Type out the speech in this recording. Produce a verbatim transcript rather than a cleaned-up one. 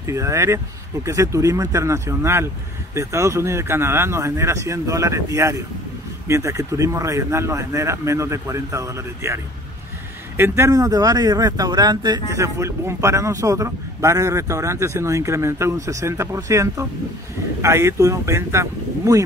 Actividad aérea, porque ese turismo internacional de Estados Unidos y Canadá nos genera cien dólares diarios, mientras que el turismo regional nos genera menos de cuarenta dólares diarios. En términos de bares y restaurantes, ese fue el boom para nosotros. Bares y restaurantes se nos incrementó un sesenta por ciento. Ahí tuvimos ventas muy